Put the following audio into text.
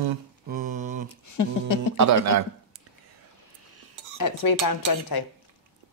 I don't know. At £3.20.